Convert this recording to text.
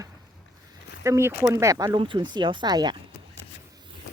จะมีคนแบบอารมณ์ฉุนเฉียวใส่อ่ะ